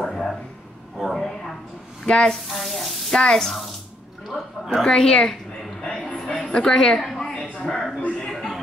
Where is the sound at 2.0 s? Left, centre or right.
Left.